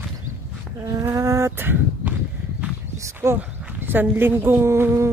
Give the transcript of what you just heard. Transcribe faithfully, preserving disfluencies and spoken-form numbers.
At, Diyos ko, isang linggong.